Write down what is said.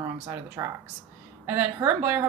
Wrong side of the tracks. And then her and Blair have